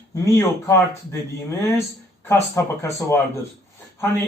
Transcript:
Miyokard dediğimiz kas tabakası vardır. Hani